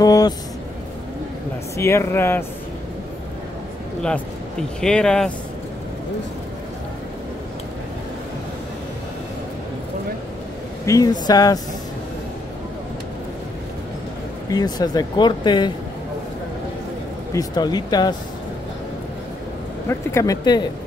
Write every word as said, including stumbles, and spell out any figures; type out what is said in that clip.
Las sierras, las tijeras, pinzas, pinzas de corte, pistolitas. Prácticamente.